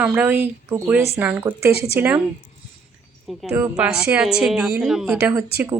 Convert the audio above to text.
আমরা ওই পুকুরে স্নান করতে এসেছিলাম। তো পাশে আছে বিল, এটা হচ্ছে।